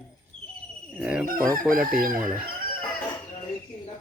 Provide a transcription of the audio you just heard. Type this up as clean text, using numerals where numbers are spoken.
കുഴപ്പമില്ല ടീമുകൾ.